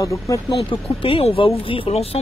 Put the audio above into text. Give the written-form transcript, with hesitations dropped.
Donc maintenant on peut couper, on va ouvrir l'ensemble.